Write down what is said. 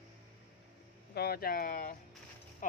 ก็จะ